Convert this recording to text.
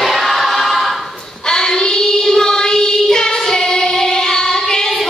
Animo ikasleak ez.